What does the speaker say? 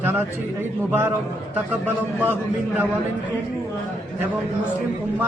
জানাচ্ছি ঈদ মুবারক, তাকাব্বালাল্লাহু মিন্না ওয়া মিনকুম। এবং মুসলিম উম্মাহ।